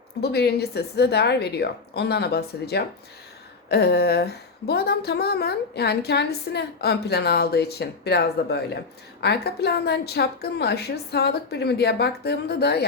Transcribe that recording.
Bu birincisi, size değer veriyor. Ondan da bahsedeceğim. Bu adam tamamen yani kendisini ön plana aldığı için biraz da böyle. Arka plandan çapkın mı, aşırı sadık biri mi diye baktığımda da.